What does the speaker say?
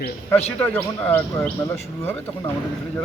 হ্যাঁ, সেটা যখন মেলা শুরু হবে তখন আমাদের এখানে যারা।